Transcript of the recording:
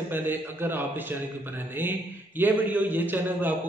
पहले अगर आप इस चैनल के ऊपर है नए, ये वीडियो ये चैनल आपको।